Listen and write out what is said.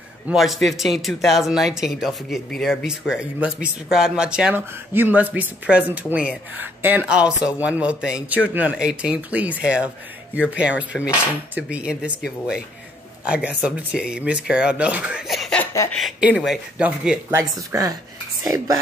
March 15, 2019. Don't forget, be there, be square. You must be subscribed to my channel. You must be present to win. And also, one more thing. Children under 18, please have your parents' permission to be in this giveaway. I got something to tell you, Miss Carol. No. Anyway, don't forget, like and subscribe. Say bye.